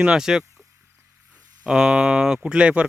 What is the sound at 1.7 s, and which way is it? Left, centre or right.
Speech, centre.